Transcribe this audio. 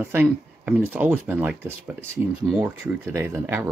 The thing, I mean, it's always been like this, but it seems more true today than ever.